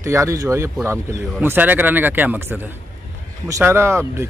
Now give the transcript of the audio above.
तैयारी जो है ये प्रोग्राम के लिए हो रहा है। मुशायरा कराने का क्या मकसद है? मुशायरा।